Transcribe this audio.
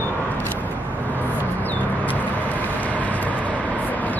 (no speech)